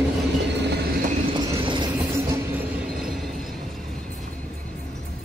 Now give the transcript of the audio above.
(no speech)